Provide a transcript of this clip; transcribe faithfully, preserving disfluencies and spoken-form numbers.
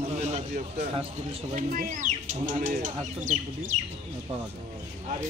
Search করি সবাই মিলে, তখন আরেকটা ডেড বডি পাওয়া যায়।